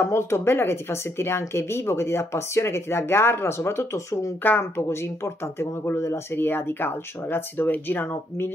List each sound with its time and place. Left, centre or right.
0.0 s speech: left
4.4 s speech: left